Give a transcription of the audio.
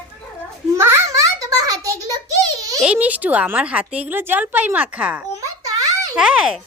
মা মা, তোমার হাতে এগুলো কি? এই মিষ্টু, আমার হাতে এগুলো জলপাই মাখা। ওমা তাই? হ্যাঁ।